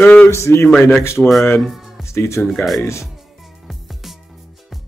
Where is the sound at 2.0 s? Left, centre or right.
Left.